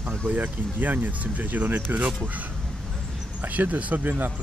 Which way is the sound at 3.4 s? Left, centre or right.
Right.